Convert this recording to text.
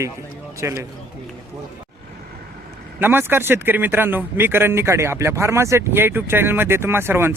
ठीक आहे, चले. नमस्कार शेतकरी मित्रांनो, मी करण निकाडे, आपल्या फार्मासेट या युट्यूब चॅनलमध्ये तुम्हा सर्वांचं.